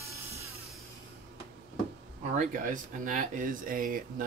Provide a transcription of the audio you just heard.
Alright guys, and that is a